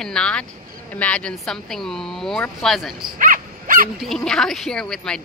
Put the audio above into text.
Cannot imagine something more pleasant than being out here with my